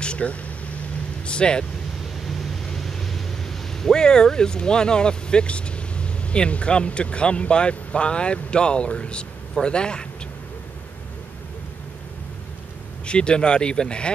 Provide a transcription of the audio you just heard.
Said, "Where is one on a fixed income to come by $5 for that?" She did not even